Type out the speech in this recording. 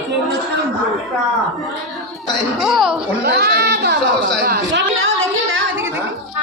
ও।